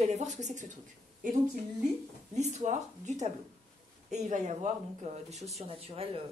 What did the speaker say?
Aller voir ce que c'est que ce truc. Et donc il lit l'histoire du tableau. Et il va y avoir donc des choses surnaturelles.